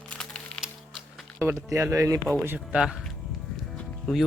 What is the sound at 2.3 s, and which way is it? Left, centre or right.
Speech, centre.